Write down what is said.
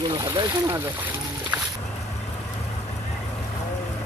يقولوا هذا.